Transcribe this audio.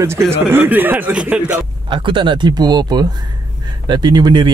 Aku tak nak tipu apa-apa, tapi ni benda.